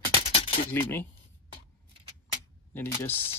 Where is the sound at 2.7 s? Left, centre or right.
Centre.